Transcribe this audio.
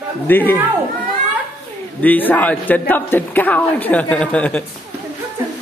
Đi sao chân thấp chân cao.